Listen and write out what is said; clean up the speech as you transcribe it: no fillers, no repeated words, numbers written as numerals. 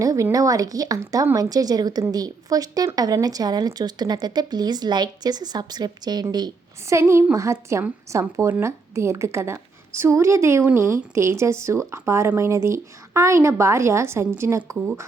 విన్నవారికి అంతా మంచి జరుగుతుంది. ఫస్ట్ టైం ఎవరైనా ఛానల్ చూస్తున్నట్లయితే ప్లీజ్ లైక్ చేసి సబ్స్క్రైబ్ చేయండి. శని మహత్యం సంపూర్ణ దీర్ఘకథ. సూర్యదేవుని తేజస్సు అపారమైనది. ఆయన భార్య సంజ్ఞకు.